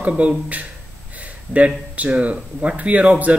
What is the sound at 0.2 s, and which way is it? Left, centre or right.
Speech, right.